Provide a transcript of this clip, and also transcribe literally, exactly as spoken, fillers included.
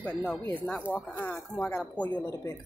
But no, we is not walking on. Come on, I gotta pour you a little bit.